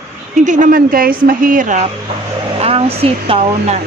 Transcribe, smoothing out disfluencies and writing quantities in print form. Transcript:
Hindi naman guys mahirap ang sitaw na.